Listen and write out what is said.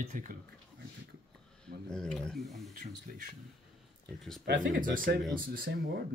Take a look. I take a look. Anyway. On the translation. I think it's the same. It's the same word.